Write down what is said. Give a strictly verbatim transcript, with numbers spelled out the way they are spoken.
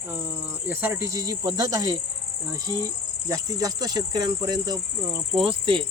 S R टीची जी पद्धत आहे अ, ही जास्तीत जास्त शेतकऱ्यांपर्यंत अ, पोहोचते.